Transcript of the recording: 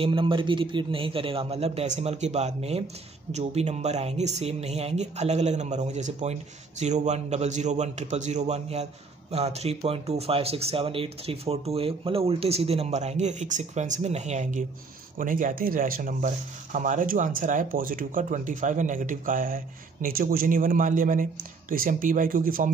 Number भी repeat नहीं करेगा, मतलब डेसिमल के बाद में जो भी नंबर आएंगे सेम नहीं आएंगे, अलग अलग नंबर होंगे, जैसे 0.01, 001, 0001 या 3.25678342 8, मतलब उल्टे सीधे नंबर आएंगे, एक सीक्वेंस में नहीं आएंगे, उन्हें कहते हैं रैशनल नंबर। हमारा जो आंसर आया पॉजिटिव का 25 है, नेगेटिव का आया है। नीचे कुछ नहीं 1 मान लिया मैंने, तो इसे हम p by Q की फॉर्म।